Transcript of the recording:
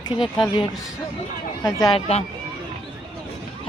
Bilet alıyoruz pazardan.